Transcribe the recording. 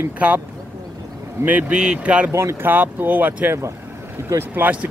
Cup, maybe carbon cup or whatever, because plastic.